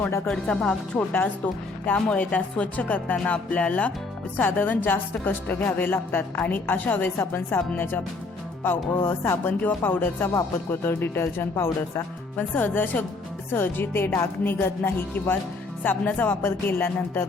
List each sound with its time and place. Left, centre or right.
0.3 s speech: centre
1.9 s a woman's voice: left
8.6 s a woman's voice: left
12.4 s a woman's voice: left
16.4 s a woman's voice: left